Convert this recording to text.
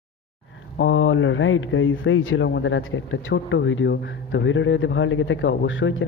All right guys, এই ছিল আমাদের আজকে একটা ছোট্ট ভিডিও। তো ভিডিওটা যদি ভালো লেগে থাকে অবশ্যই।